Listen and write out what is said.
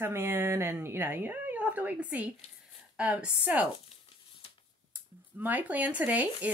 Come in and, you know, you'll have to wait and see. So my plan today